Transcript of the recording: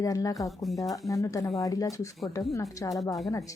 దానిలా కాకుండా నన్ను తన వాడిలా చూసుకోవటం నాకు చాలా బాగా నచ్చింది.